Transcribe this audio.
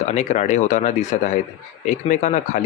अनेक राडे होताना दिसत आहेत. एकमेकांना खाली.